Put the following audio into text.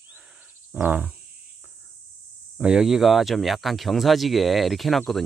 여기가 좀 약간 경사지게 이렇게 해놨거든요.